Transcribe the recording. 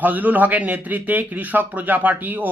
ফজলুল হকের নেতৃত্বে কৃষক প্রজা পার্টি ও